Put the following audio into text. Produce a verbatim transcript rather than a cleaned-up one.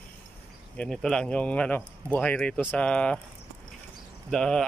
Ganito lang yung ano, buhay rito sa the.